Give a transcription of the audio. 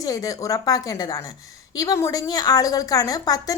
ചെയ്ത് ഉറപ്പാക്കേണ്ടതാണ്. ഇവ മുടങ്ങിയ ആളുകൾക്കാണ്.